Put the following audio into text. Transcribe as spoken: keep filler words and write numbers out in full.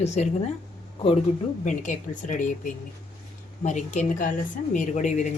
చూసారు కదా, కోడిగుడ్డు బెండకాయ పులుసు రెడీ అయిపోయింది. మరి ఇంకెందుకు ఆలస్యం, మీరు కూడా ఈ విధంగా.